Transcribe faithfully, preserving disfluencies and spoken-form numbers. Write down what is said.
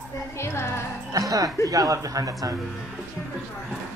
You got left behind that time.